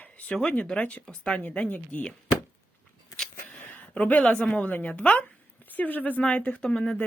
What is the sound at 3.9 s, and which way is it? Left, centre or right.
Speech, left.